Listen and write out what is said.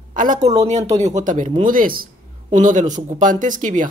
a la colonia Antonio J. Bermúdez. Uno de los ocupantes que viajó